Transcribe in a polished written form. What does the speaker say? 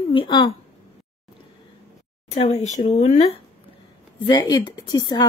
129 زائد 9.